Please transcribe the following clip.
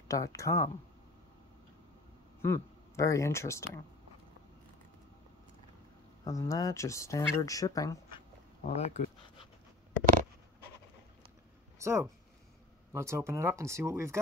.com. Very interesting. Other than that, just standard shipping. All that good. So, let's open it up and see what we've got.